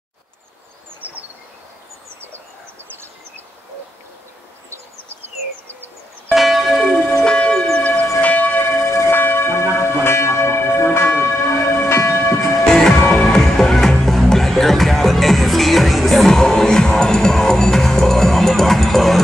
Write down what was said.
Kann Nachtwald nachmachen, das mache ich dann eben. Black girl got an ass, it ain't a.